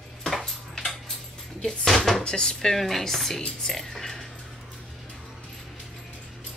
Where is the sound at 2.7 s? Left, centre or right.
Centre.